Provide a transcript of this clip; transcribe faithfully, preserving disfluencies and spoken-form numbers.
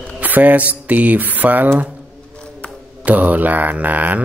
Festival dolanan.